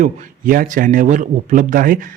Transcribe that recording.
या चॅनेलवर उपलब्ध आहे.